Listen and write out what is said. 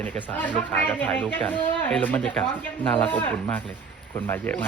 เอกสารลูกค้าก็ถ่ายรูปกันเฮ้ยแล้วบรรยากาศน่ารักอบอุ่นมากเลย คนมาเยอะมาก